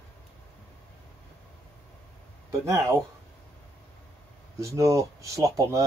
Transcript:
But now there's no slop on there.